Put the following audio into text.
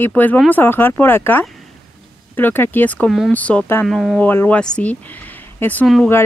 Y pues vamos a bajar por acá. Creo que aquí es como un sótano o algo así. Es un lugar.